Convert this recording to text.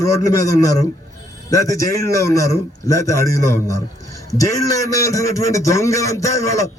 రోడ్ల మీద ఉన్నారు, లేకపోతే జైల్లో ఉన్నారు, లేకపోతే అడవిలో ఉన్నారు. జైల్లో ఉండవలసినటువంటి దొంగలంతా ఇవాళ.